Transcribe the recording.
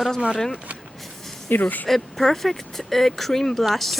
Rozmaryn. I róż. Perfect Cream Blush.